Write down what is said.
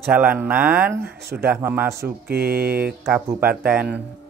Perjalanan sudah memasuki Kabupaten.